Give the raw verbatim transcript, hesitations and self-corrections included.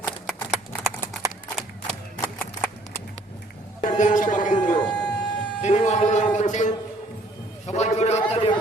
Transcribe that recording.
বিধানসভা কেন্দ্র, তিনি মাল্যদান করছেন। সবাই জোরে হাততালি।